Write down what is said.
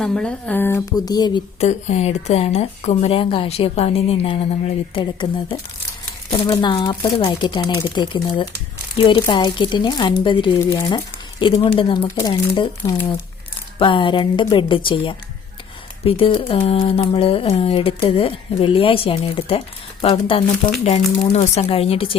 നമ്മൾ പുതിയ വിത്ത് എടുത്തതാണ്. കുമരകം കാർഷിക ഭവനിൽ നിന്നാണ് നമ്മൾ വിത്തെടുക്കുന്നത്. അപ്പോൾ നമ്മൾ 40 പാക്കറ്റാണ് എടുത്തേക്കുന്നത്. ഈ ഒരു പാക്കറ്റിന് 50 രൂപയാണ്. ഇതുകൊണ്ട് നമുക്ക് രണ്ട് ബെഡ് ചെയ്യാം. അപ്പോൾ ഇത് നമ്മൾ എടുത്തത് വെള്ളിയാഴ്ചയാണ് എടുത്തത്. അപ്പോൾ അവിടെ തന്നപ്പം 2-3 ദിവസം കഴിഞ്ഞിട്ട്.